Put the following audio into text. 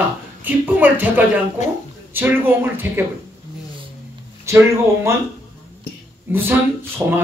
기쁨을 택하지 않고 즐거움을 택해버려. 즐거움은 무슨 소망?